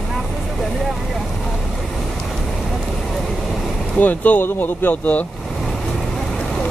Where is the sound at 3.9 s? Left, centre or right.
Left.